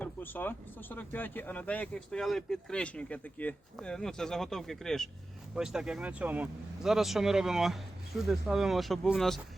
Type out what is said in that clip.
Корпуса 145, а на деяких стояли підкришники такі, ну, це заготовки криш. Ось так, як на цьому. Зараз що ми робимо? Сюди ставимо, щоб був у нас.